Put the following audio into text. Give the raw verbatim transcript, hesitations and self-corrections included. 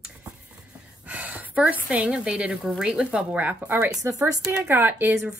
First thing, they did great with bubble wrap. All right, so the first thing I got is